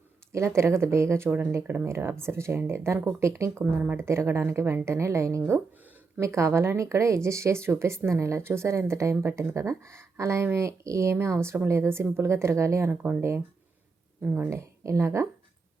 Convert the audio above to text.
ఇలా తిరగదు బేగా. చూడండి ఇక్కడ మీరు అబ్జర్వ్ చేయండి. దానికి ఒక టెక్నిక్ ఉందన్నమాట తిరగడానికి వెంటనే లైనింగ్. మీకు కావాలని ఇక్కడ అడ్జస్ట్ చేసి చూపిస్తున్నాను. ఇలా చూసారా ఎంత టైం పట్టింది కదా. అలా ఏమీ అవసరం లేదు, సింపుల్గా తిరగాలి అనుకోండి. ఇంకోండి ఇలాగా.